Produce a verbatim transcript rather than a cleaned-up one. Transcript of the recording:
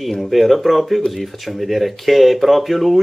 Vero e proprio, così facciamo vedere che è proprio lui.